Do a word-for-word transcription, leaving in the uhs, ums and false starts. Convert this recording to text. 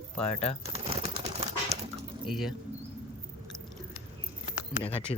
পায়রাটা এই যে দেখাচ্ছি।